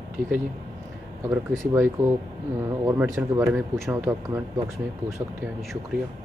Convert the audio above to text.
ठीक है जी। अगर किसी भाई को और मेडिसिन के बारे में पूछना हो तो आप कमेंट बॉक्स में पूछ सकते हैं जी। शुक्रिया।